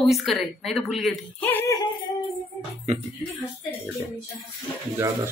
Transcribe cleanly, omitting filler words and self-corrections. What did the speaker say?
Wish कर रहे, नहीं तो भूल गए थे। ज़्यादा।